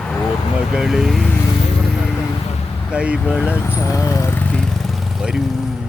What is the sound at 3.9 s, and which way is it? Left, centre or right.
Speech, left.